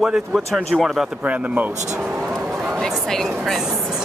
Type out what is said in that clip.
What turns you on about the brand the most? Exciting prints.